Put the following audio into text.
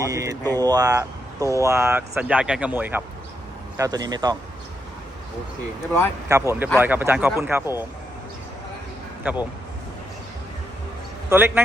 มีตัวสัญญาณการขโมยครับ ถ้าตัวนี้ไม่ต้อง โอเค เรียบร้อย ครับผมเรียบร้อยครับอาจารย์ขอบคุณครับผม ครับผม ตัวเล็กนั่ง